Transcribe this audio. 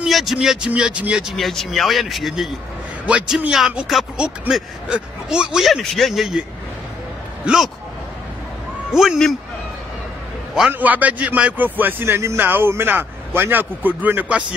Agyimi, agyimi, agyimi, agyimi, agyimi a woyɛ no hwee nyɛ yie. Wagyimi a woka woyɛ no hwee nyɛ yie. Look, wonnim wɔn wabɛgye microphone asi n'anim na o me na wanya akokoduro ne kwasi.